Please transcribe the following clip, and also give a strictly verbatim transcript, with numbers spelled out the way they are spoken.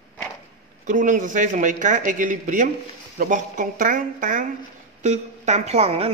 គ្រូនឹងសរសេរសមីការ equilibrium របស់កុងត្រាំងតាមទិសតាមប្លង់ណា។